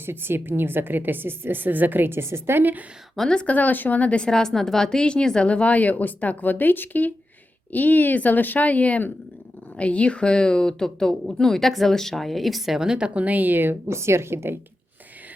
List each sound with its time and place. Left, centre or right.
0.0 s a woman's voice: right
2.1 s a woman's voice: right
3.2 s speech: centre
3.4 s speech: left; by 13.1 s centre
13.1 s speech: right
13.8 s a woman's voice: right